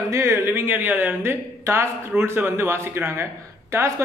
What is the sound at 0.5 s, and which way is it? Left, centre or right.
Speech, right.